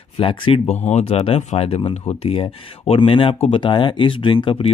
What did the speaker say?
Flaxseed बहुत ज़्यादा फायदेमंद होती है। और मैंने आपको बताया इस ड्रिंक का प्रयोग।